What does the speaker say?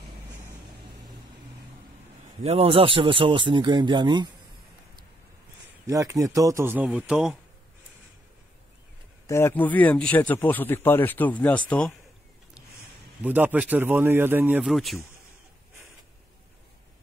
Ja mam zawsze wesoło z tymi gołębiami. Jak nie to, to znowu to. Tak jak mówiłem, dzisiaj co poszło tych parę sztuk w miasto. Budapeszt czerwony, jeden nie wrócił.